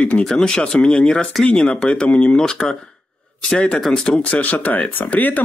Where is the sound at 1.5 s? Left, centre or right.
Left.